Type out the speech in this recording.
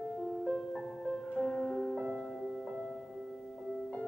(no speech)